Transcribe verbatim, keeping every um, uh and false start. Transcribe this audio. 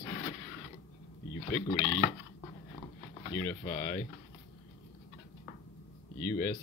Ubiquiti UniFi U S.